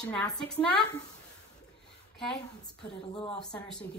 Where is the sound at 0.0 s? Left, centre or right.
Centre.